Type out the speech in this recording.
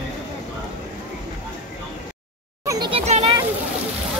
এখান থেকে চলেন।